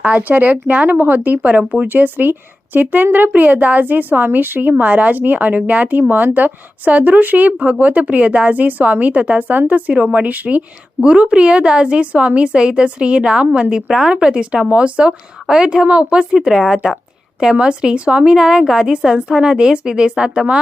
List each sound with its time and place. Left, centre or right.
0.0 s a woman's voice: right
1.4 s a woman's voice: right
1.9 s a woman's voice: right
11.0 s a woman's voice: centre